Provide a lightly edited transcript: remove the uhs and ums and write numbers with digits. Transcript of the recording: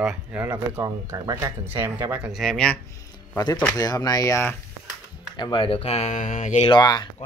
Rồi, đó là cái con các bác cần xem, các bác cần xem nhé. Và tiếp tục thì hôm nay em về được dây loa.